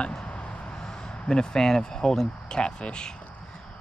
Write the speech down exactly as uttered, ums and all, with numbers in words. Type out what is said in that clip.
Been a fan of holding catfish.